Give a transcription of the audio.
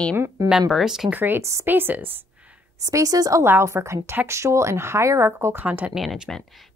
Members can create spaces. Spaces allow for contextual and hierarchical content management.